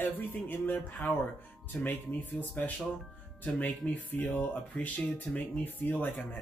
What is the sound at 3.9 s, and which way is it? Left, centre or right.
Speech, left.